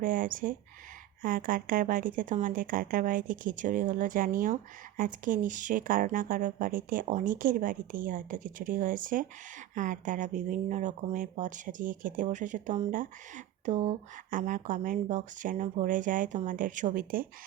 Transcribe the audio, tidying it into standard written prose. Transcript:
আছে। আর কার কার বাড়িতে, তোমাদের কার কার বাড়িতে খিচুড়ি হলো জানিও। আজকে নিশ্চয়ই কারো না কারো বাড়িতে, অনেকের বাড়িতেই হয়তো খিচুড়ি হয়েছে। আর তারা বিভিন্ন রকমের পদ সাজিয়ে খেতে বসেছো তোমরা। তো আমার কমেন্ট বক্স যেন ভরে যায় তোমাদের ছবিতে।